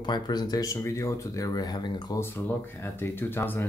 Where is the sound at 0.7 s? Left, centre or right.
Left.